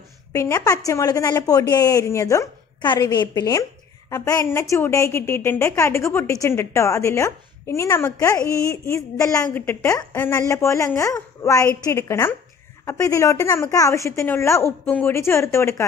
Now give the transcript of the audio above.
പിന്നെ പച്ചമുളക് നല്ല പൊടിയായി അരിഞ്ഞതും കറിവേപ്പിലയും. അപ്പോൾ എണ്ണ ചൂടായി കിട്ടിയിട്ടുണ്ട്. കടുക് പൊട്ടിച്ചിട്ടുണ്ട് കേട്ടോ അതിൽ. ഇനി നമുക്ക് ഈ ഇതെല്ലാം ഇട്ടിട്ട് നല്ലപോലെ അങ്ങ് വഴറ്റിയെടുക്കണം. അപ്പോൾ ഇതിലോട്ട് നമുക്ക് ആവശ്യത്തിനുള്ള ഉപ്പും കൂടി ചേർത്ത് കൊടുക്കാം.